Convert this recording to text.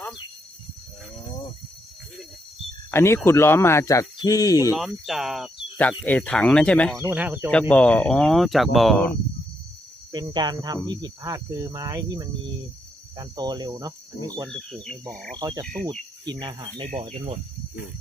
อันนี้ขุดล้อมมาจากที่ ล้อมจาก จากเอถังนั่นใช่ไหม บ่อนู่นฮะคุณโจ จากบ่ออ๋อจากบ่อ เป็นการทำที่ผิดพลาดคือไม้ที่มันมีการโตเร็วเนาะมันไม่ควรไปปลูกในบ่อเขาจะสูดกินอาหารในบ่อจนหมด